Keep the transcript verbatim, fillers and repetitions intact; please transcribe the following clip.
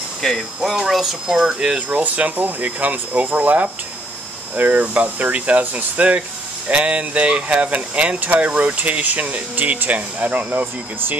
Okay, oil rail support is real simple. It comes overlapped. They're about thirty thousandths thick, and they have an anti-rotation detent. I don't know if you can see.